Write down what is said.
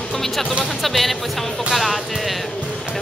Cominciato abbastanza bene, poi siamo un po' calate.